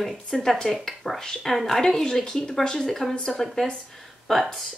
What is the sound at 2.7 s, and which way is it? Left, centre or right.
Speech, centre.